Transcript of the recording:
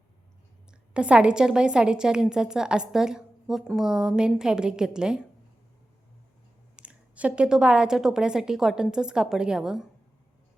तर 4.5 बाय 4.5 इंचाचं अस्तर व मेन फॅब्रिक घेतलं आहे. शक्यतो बाळाच्या टोपड्यासाठी कॉटनचंच कापड घ्यावं.